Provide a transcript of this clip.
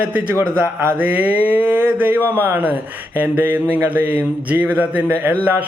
എത്തിച്ചു കൊടുത്ത അതേ ദൈവമാണ് എന്റെയും നിങ്ങളുടെയും ജീവിതത്തിന്റെ എല്ലാ